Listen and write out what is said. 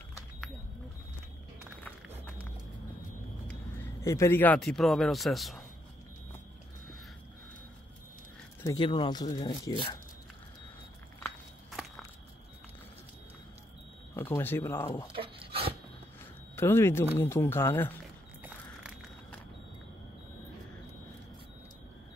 E per i gatti, però vabbè lo stesso. Te ne chiedo un altro, te ne chiede. Ma come sei bravo. Però diventi un cane.